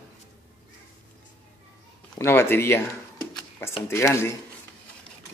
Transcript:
Una batería bastante grande.